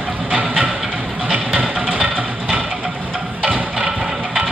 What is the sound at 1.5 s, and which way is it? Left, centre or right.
Music, right.